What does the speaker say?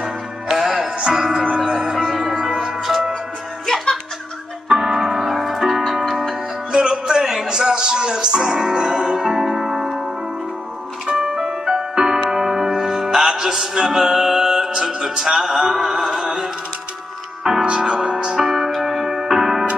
As I think back, little things I should have said and done, I just never took the time. But you know what?